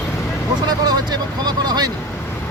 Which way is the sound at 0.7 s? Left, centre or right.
Right.